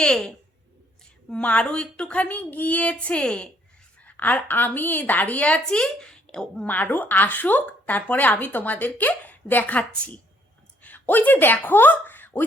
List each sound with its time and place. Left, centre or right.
0.0 s a woman's voice: centre
1.3 s a woman's voice: left
2.2 s speech: left
4.0 s speech: left
5.6 s a woman's voice: centre
6.7 s speech: left
10.8 s speech: left